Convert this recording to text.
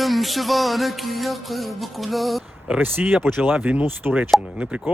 Şivanekî yeq bi kula. Росія почала війну з Туреччиною. Не прикол.